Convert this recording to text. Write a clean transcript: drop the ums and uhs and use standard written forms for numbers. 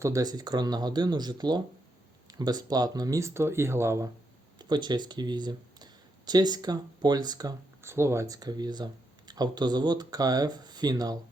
110 крон на годину, житло безплатно, місто Іглава по чеській візі. Чеська, польська, словацька віза. Автозавод КФ Фінал.